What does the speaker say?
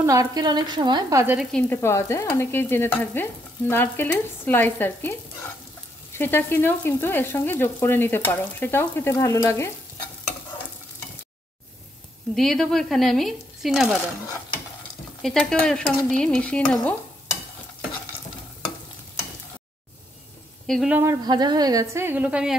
নারকেল অনেক সময় বাজারে কিনতে পাওয়া যায়, অনেকেই জেনে থাকবে, নারকেলের স্লাইস আর কি, সেটা কিনেও কিন্তু এর সঙ্গে যোগ করে নিতে পারো, সেটাও খেতে ভালো লাগে। দিয়ে দেবো এখানে আমি চীনাবাদাম, এটাকেও এর সঙ্গে দিয়ে মিশিয়ে নেব। এগুলো আমার ভাজা হয়ে গেছে, এগুলোকে আমি